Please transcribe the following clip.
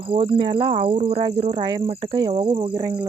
ಹೋದ್ಮ್ಯಾಲ ಅವ್ರ ಊರಾಗಿರೋ ರಾಯರ ಮಠಕ್ಕೆ ಯಾವಾಗೂ ಹೋಗಿರಂಗಿಲ್ಲ.